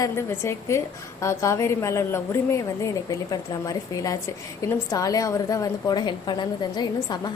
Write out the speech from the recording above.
இருந்து விஜய்க்கு காவேரி மேலே உள்ள உரிமையை வந்து எனக்கு வெளிப்படுத்துகிற மாதிரி ஃபீல் ஆச்சு. இன்னும் ஸ்டாலே அவர் தான் வந்து போட ஹெல்ப் பண்ணான்னு தெரிஞ்சால் இன்னும் செம்ம.